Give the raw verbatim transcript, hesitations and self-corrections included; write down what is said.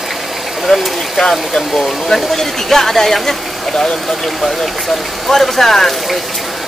Ini kan ikan, ikan bolu. Lah itu kok jadi tiga, ada ayamnya? Ada ayam tadi mbaknya pesan. Oh, ada pesan. Wih.